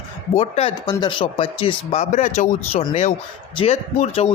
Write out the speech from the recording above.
Botad 1525, Babra 1490, Jetpur 14.